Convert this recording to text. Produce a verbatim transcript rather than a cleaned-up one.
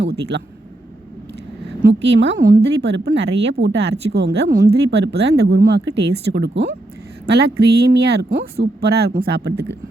ஊற்றிக்கலாம். முக்கியமாக முந்திரி பருப்பு நிறைய போட்டு அரைச்சிக்கோங்க. முந்திரி பருப்பு தான் இந்த குருமாவுக்கு டேஸ்ட்டு கொடுக்கும். நல்லா க்ரீமியாக இருக்கும், சூப்பராக இருக்கும் சாப்பிட்றதுக்கு.